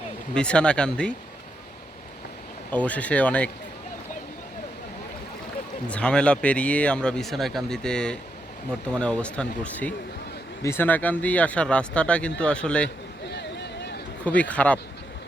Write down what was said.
বিছানাকান্দি অবশেষে অনেক ঝামেলা পেরিয়ে আমরা বিছানাকান্দিতে বর্তমানে অবস্থান করছি। বিছানাকান্দি আসার রাস্তাটা কিন্তু আসলে খুবই খারাপ।